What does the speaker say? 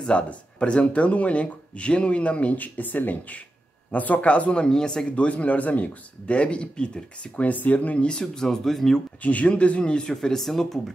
Apresentando um elenco genuinamente excelente. Na Sua Casa ou na Minha segue dois melhores amigos, Debbie e Peter, que se conheceram no início dos anos 2000, atingindo desde o início e oferecendo ao público